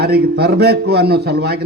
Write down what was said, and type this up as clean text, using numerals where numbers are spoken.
ಜಾರಿಗೆ ತರಬೇಕು ಅನ್ನೋ ಸಲುವಾಗಿ.